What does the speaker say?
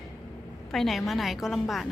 ไปไหนมาไหนก็ลำบาก